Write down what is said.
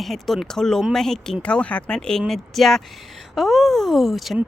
ให้ต้นเขาล้มไม่ให้กิ่งเขาหักนั่นเองนะจ๊ะ โอ้ฉัน